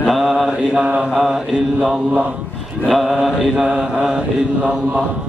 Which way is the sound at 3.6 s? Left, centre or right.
Right.